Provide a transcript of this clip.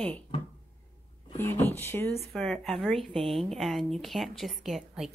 You need shoes for everything, and you can't just get like